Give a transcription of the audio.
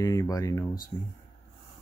Anybody knows me.